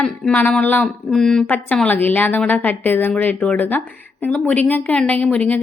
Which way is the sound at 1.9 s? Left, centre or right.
Left.